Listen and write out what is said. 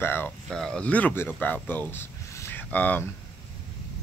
About a little bit about those.